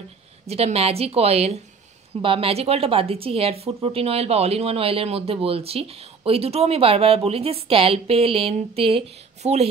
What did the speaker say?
যেটা magic oil বা magic অয়েলটা বাদ দিচ্ছি, hair food protein oil বা all in one অয়েলের মধ্যে বলছি, ওই দুটো আমি বারবার বলি যে স্ক্যাল্পে, লেন্থে, ফুল।